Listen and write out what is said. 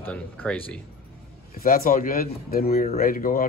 Crazy. If that's all good, then we are ready to go out.